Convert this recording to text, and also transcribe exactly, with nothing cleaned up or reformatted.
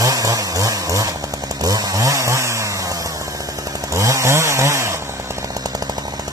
(no speech)